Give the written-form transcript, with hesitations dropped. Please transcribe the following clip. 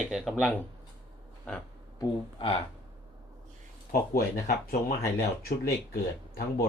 ก็กำลัง ปู พ่อกล้วยนะครับส่งมาให้แล้วชุดเลขเกิดทั้งบน